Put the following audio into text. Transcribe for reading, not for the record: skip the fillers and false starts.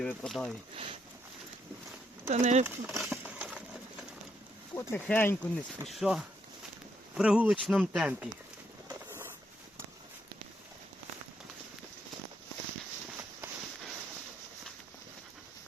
Випадають. Та не Потихеньку, не спіша. В прогулочному темпі.